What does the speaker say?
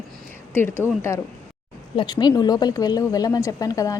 తిడుతూ ఉంటారు. లక్ష్మి, నువ్వు లోపలికి వెళ్ళమని చెప్పాను కదా.